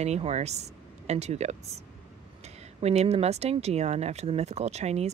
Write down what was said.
Mini horse, and two goats. We named the Mustang Jian after the mythical Chinese